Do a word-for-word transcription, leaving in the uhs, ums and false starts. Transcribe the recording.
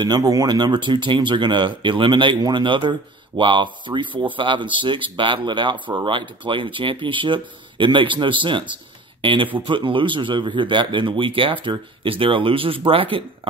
The number one and number two teams are gonna eliminate one another while three, four, five, and six battle it out for a right to play in the championship. It makes no sense. And if we're putting losers over here that in the week after, is there a losers bracket?